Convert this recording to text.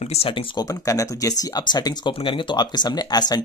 की सेटिंग्स को ओपन करना है। तो जैसे ही आप सेटिंग्स को ओपन करेंगे तो आपके सामने ऐसा।